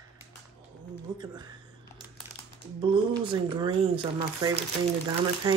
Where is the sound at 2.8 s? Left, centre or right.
Centre.